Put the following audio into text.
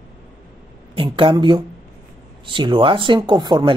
En cambio, si lo hacen conforme